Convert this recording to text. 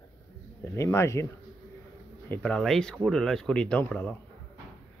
Você nem imagina. E pra lá é escuro, lá é escuridão pra lá.